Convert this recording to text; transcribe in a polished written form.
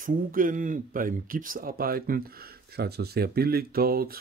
Fugen beim Gipsarbeiten. Ist also sehr billig dort.